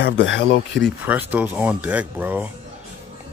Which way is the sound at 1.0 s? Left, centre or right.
Centre.